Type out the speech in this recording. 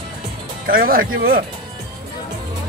काका बा के भयो?